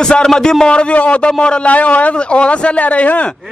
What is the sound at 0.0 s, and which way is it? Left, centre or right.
A man's voice, centre.